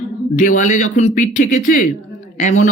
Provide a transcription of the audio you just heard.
দেওয়ালে যখন পিঠ ঠেকেছে, এমন।